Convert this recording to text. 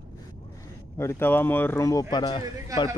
Ahorita vamos rumbo para el